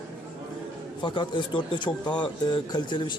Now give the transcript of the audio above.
Fakat S4'te çok daha kaliteli bir